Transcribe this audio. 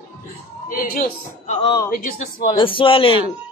Reduce. Oo. Reduce the swelling. The swelling.